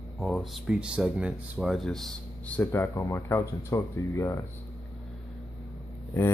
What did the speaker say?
Or speech segments where I just sit back on my couch and talk to you guys.